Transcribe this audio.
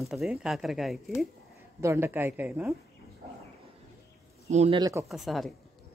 ఉంటుంది కాకరకాయకి, దొండకాయకైనా 3 నెలలకు ఒక్కసారి.